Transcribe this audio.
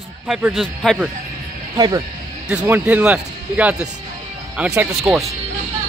Piper, just Piper. Piper, just one pin left. You got this. I'm gonna check the scores.